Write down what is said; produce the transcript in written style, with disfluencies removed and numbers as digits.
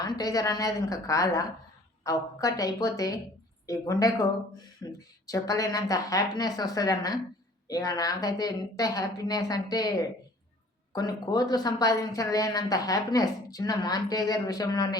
Monetiser అనేది ఇంకా కాల. ఆ ఒక్కటి అయిపోతే ఈ గుండెకు చెప్పలేనంత హ్యాపీనెస్ వస్తుందన్న. ఇక నాకైతే ఎంత హ్యాపీనెస్ అంటే కొన్ని కోట్లు సంపాదించలేనంత హ్యాపీనెస్ చిన్న మానిటైజర్ విషయంలోనే.